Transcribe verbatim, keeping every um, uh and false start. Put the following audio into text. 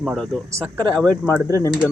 ಮಾಡೋದು. ಸಕ್ಕರೆ ಅವಾಯ್ಡ್ ಮಾಡಿದ್ರೆ ನಿಮಗೆ.